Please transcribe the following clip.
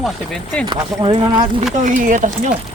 17. Pasok na rin na natin dito, iitas nyo.